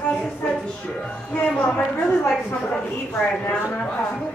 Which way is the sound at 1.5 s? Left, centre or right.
Left.